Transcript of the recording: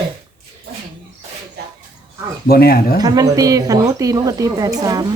บ่แน่เด้อ คันมันตีคันหนูตีหนูก็ตี83